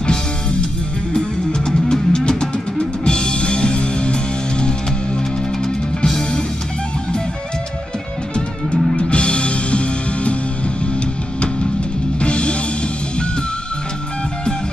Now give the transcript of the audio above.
(no speech)